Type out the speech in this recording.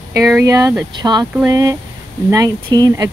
Area, the chocolate, 19.